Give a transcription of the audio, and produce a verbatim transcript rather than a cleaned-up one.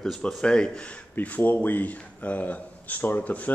This buffet before we uh, started the film.